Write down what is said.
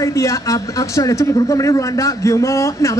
Ya actually timu kuruga muri Rwanda Gilmo na.